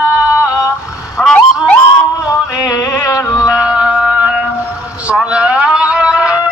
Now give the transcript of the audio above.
Rasulillah. Salat.